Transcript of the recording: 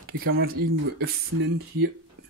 Hier kann man es irgendwo öffnen. Hier.